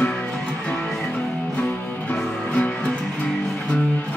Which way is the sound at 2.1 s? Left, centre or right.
Left.